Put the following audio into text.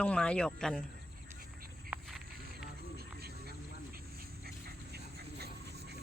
น้องหมาหยอกกัน